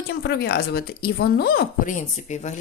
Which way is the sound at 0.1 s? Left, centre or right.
Left.